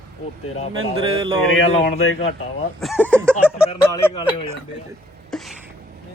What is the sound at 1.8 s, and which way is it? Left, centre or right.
Speech, left.